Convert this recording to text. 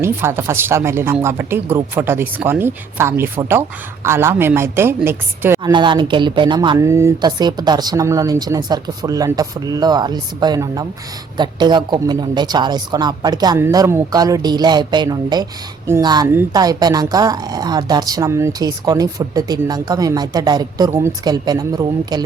First time వెళ్ళినాం కాబట్టి group photo తీసుకొని ఫ్యామిలీ ఫోటో అలా మేమైతే నెక్స్ట్ అన్నదానికి వెళ్ళిపోయినాం. అంతసేపు దర్శనంలో నించునేసరికి ఫుల్ అంటే ఫుల్ అలసిపోయి ఉన్నాం. గట్టిగా కొమ్మినుండే చారేసుకొని అప్పటికే అందరు ముఖాలు డీలే అయిపోయి ఉండే. ఇంకా అంతా అయిపోయినాక దర్శనం చేసుకొని ఫుడ్ తిన్నాక మేమైతే డైరెక్ట్ రూమ్స్కి వెళ్ళిపోయినాం. రూమ్కి వెళ్ళి.